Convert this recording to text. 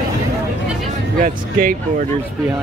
We got skateboarders behind.